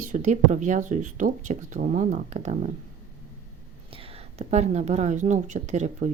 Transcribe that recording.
Сюди пров'язую стовпчик з двома накидами. Тепер набираю знов 4.